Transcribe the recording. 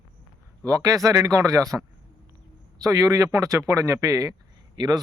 ఒకేసారి ఎన్కౌంటర్ చేస్తాం. సో ఎవరు చెప్పుకుంటారు చెప్పుకోండి అని చెప్పి ఈరోజు.